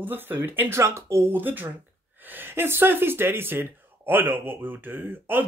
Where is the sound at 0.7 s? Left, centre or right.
Right.